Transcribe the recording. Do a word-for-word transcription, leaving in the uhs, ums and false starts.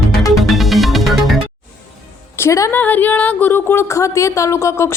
ખેડાના હરિયાળા ગુરુકુળ ખાતે તાલુકા કક્ષ.